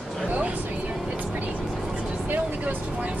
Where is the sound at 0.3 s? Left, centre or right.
Right.